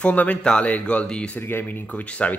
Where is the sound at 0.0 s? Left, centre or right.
Left.